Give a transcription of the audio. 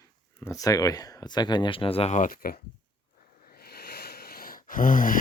Оце, ой, оце, звісно, загадка.